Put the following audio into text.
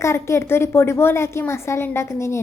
കറക്കിയെടുത്ത് ഒരു പൊടി പോലാക്കി മസാല ഉണ്ടാക്കുന്നതിന്.